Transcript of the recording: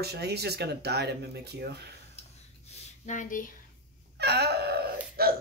He's just gonna die to Mimikyu. 90.